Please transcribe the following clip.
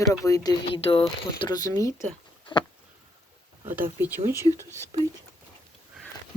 Вийде відео, от розумієте? Отак Пітюнчик тут спить.